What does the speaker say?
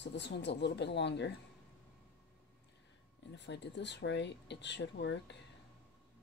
So this one's a little bit longer. And if I did this right, it should work.